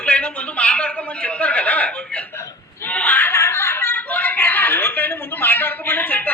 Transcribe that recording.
అయినా ముందు మాట్లాడుకోమని చెప్తారు కదా. కోర్టు అయినా ముందు మాట్లాడుకోమని చెప్తారు.